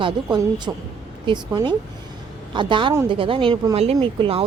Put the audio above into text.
కాదు, కొంచెం తీసుకొని ఆ దారం ఉంది కదా, నేను ఇప్పుడు మళ్ళీ మీకు లావు.